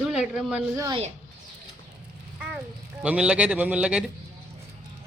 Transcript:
ધૂળેટ રમવાનું જો અહીંયા. મમ્મીને લગાવી દે, મમ્મીને લગાવી દે.